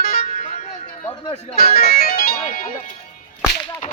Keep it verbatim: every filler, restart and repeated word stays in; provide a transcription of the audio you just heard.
பப்னேஷ்காரன். அந்த.